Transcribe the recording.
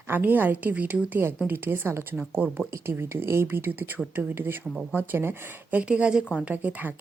আমি আরেকটি ভিডিওতে একদম ডিটেলস আলোচনা করব। একটি ভিডিও, এই ভিডিওতে ছোট্ট ভিডিওতে সম্ভব হচ্ছে না। একটি কাজে কন্ট্রাক্টে থাকে।